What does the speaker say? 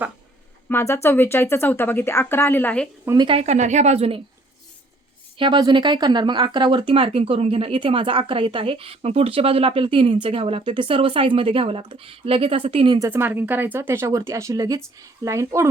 माझा 44चा चौथा भाग इथे 11 आलेला आहे. मग मी काय करणार, ह्या बाजूने काय करणार, मग 11वरती मार्किंग करून घेणार. इथे माझा 11 येत आहे. मग पुढच्या बाजूला आपल्याला 3 इंच घ्यावं लागतं, ते सर्व साईजमध्ये घ्यावं लागतं. लगेच असं 3 इंचाचं मार्किंग करायचं, त्याच्यावरती अशी लगेच लाईन ओढून.